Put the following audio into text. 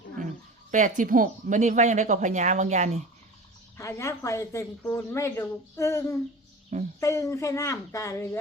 86บัดนี้ว่าอย่างไรก็พญาบางยานี่ พญาไข่เต็มปูนไม่ดูอึ้ง ตึงใส่น้ำกาเหลือ